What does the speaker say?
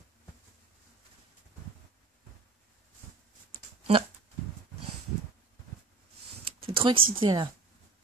Non. T'es trop excitée là.